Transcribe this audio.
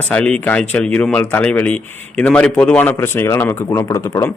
சளி, காய்ச்சல், இருமல், தலைவலி இந்த மாதிரி பொதுவான பிரச்சனைகள்லாம் நமக்கு குணப்படுத்தப்படும்.